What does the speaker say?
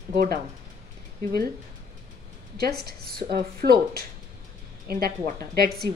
Go down. You will just float in that water, Dead Sea.